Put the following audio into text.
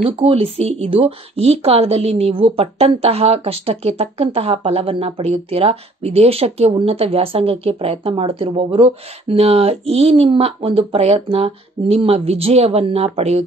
ಅನುಕೂಲಿಸಿ ಇದು ಈ ಕಾಲದಲ್ಲಿ ನೀವು ಪಟ್ಟಂತಹ ಕಷ್ಟಕ್ಕೆ ತಕ್ಕಂತಹ ಫಲವನ್ನು ಪಡೆಯುತ್ತೀರಾ. ವಿದೇಶಕ್ಕೆ ಉನ್ನತ ವ್ಯಾಸಂಗಕ್ಕೆ ಪ್ರಯತ್ನ ಮಾಡುತ್ತಿರುವವರು ಈ ನಿಮ್ಮ ಒಂದು ಪ್ರಯತ್ನ ನಿಮ್ಮ ವಿಜಯವನ್ನ ಪಡೆಯುತ್ತೆ.